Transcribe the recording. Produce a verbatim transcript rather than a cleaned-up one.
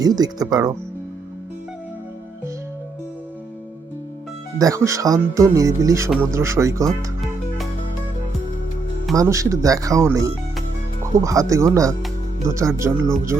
View দেখতে পারো। দেখো শান্ত নিরিবিলি সমুদ্র সৈকত, মানুষের দেখাও নেই, খুব হাতে গোনা দু চারজন লোকজন।